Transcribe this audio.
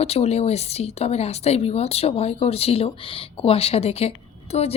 চলেও এসেছি, তবে রাস্তায় বীভৎস ভয় করছিল কুয়াশা দেখে। তো।